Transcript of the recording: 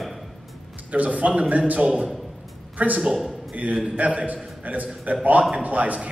There's a fundamental principle in ethics, and it's that ought implies